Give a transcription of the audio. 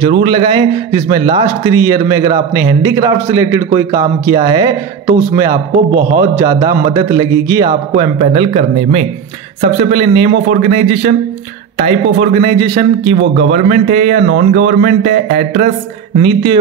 जरूर लगाएं, जिसमें लास्ट 3 ईयर में अगर आपने हैंडीक्राफ्ट से रिलेटेड कोई काम किया है तो उसमें आपको बहुत ज्यादा मदद लगेगी आपको एम्पैनल करने में। सबसे पहले name of organisation, type of organisation कि वो गवर्नमेंट है या नॉन गवर्नमेंट है, एड्रेस, नीति।